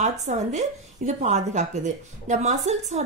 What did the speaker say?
பார்ட்ஸை வந்து இது பாதுகாக்குது. The muscles are